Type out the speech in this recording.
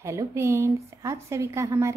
Hello friends, आप सभी का हमारे।